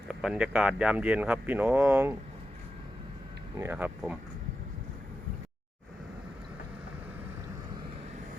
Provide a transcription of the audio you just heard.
บรรยากาศยามเย็นครับพี่น้อง เนี่ยครับผม